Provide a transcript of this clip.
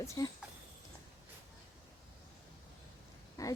છે. આ.